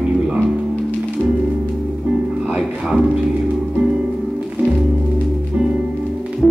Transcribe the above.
You love, I come to you.